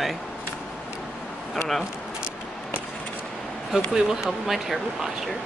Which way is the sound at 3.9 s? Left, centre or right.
Centre.